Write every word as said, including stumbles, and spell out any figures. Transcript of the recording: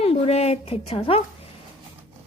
물에 데쳐서.